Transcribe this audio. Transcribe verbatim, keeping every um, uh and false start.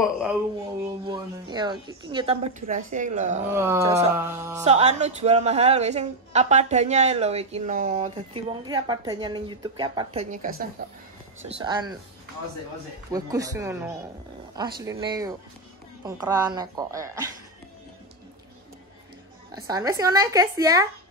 Aku mau ngomong. Ya iki nggih tambah durasi lho. Sosok sok anu jual mahal wis sing apa adanya lho iki no. Dadi wong ki apa adanya ning YouTube ki apa adanya, gak sah kok. Sosokan bagus ngono. Asline yo pengkerane kok ya. Asan wis ngono ya, guys, ya.